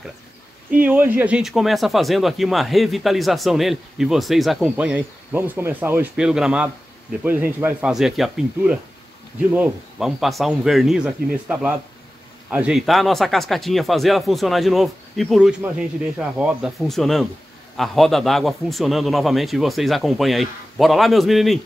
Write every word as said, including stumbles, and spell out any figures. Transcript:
E hoje a gente começa fazendo aqui uma revitalização nele e vocês acompanham aí. Vamos começar hoje pelo gramado, depois a gente vai fazer aqui a pintura de novo. Vamos passar um verniz aqui nesse tablado, ajeitar a nossa cascatinha, fazer ela funcionar de novo e por último a gente deixa a roda funcionando, a roda d'água funcionando novamente e vocês acompanham aí. Bora lá, meus menininhos!